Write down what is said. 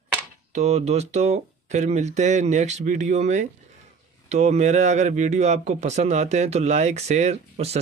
तो दोस्तों फिर मिलते हैं नेक्स्ट वीडियो में। तो मेरा अगर वीडियो आपको पसंद आते हैं तो लाइक, शेयर और।